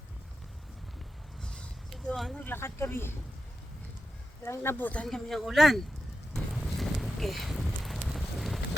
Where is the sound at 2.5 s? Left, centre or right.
Left.